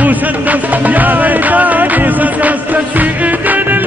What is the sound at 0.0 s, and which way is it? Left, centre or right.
Music, right.